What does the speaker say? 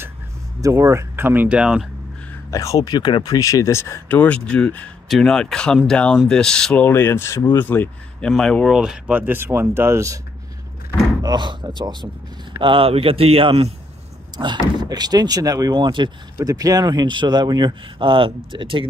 Door coming down. I hope you can appreciate this. Doors do not come down this slowly and smoothly in my world, but this one does. Oh, that's awesome. We got the extension that we wanted with the piano hinge so that when you're taking